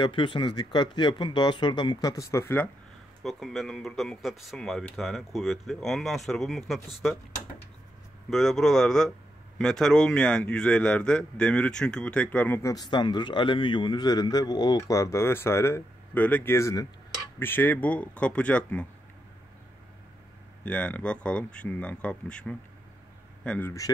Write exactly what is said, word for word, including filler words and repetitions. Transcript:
Yapıyorsanız dikkatli yapın. Daha sonra da mıknatısla filan. Bakın benim burada mıknatısım var bir tane kuvvetli. Ondan sonra bu mıknatısla böyle buralarda metal olmayan yüzeylerde demiri, çünkü bu tekrar mıknatıslandırır. Alüminyumun üzerinde bu oluklarda vesaire böyle gezinin. Bir şey bu kapacak mı? Yani bakalım şimdiden kapmış mı? Henüz bir şey.